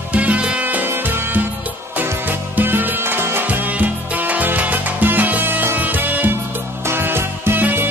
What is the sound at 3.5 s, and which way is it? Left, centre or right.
Music, right.